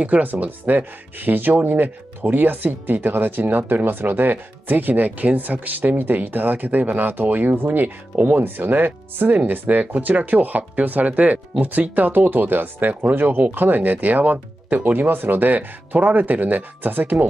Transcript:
クラスもですね、非常にね、取りやすいっていった形になっておりますので、ぜひね、検索してみていただければなというふうに思うんですよね。すでにですね、こちら今日発表されて、もう Twitter 等々ではですね、この情報かなりね、出回っておりますので、取られてるね、座席も